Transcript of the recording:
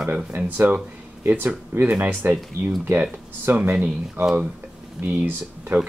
Of. And so it's really nice that you get so many of these tokens.